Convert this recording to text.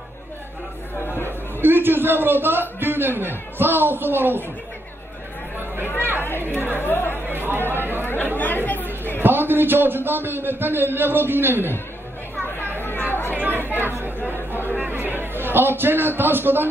300 euro da düğün evine. Sağ olsun var olsun. Pandiri Çavuş'undan Mehmet'ten 50 euro düğün evine. Akçene Taşko'dan.